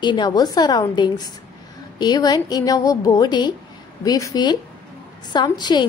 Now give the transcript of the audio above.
In our surroundings. Even in our body, we feel some changes.